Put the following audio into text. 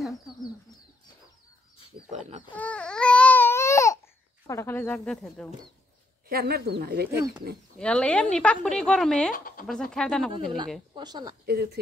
কয় না। কটা খালি জাগ দেখে দাও। খেয়ার মের দুম না এবার। এমনি পাক পুরি গরমে আবার যা খেয়ার দানা কোথায় নিগে। কষালা।